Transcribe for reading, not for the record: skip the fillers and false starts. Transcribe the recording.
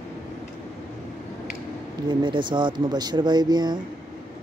ये मेरे साथ मुबशर भाई भी हैं।